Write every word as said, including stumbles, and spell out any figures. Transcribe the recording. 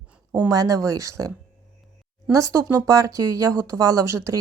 у мене вийшли. Наступну партію я готувала вже